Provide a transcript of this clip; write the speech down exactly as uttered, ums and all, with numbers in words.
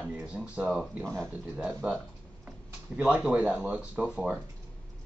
I'm using, so you don't have to do that. But if you like the way that looks, go for it.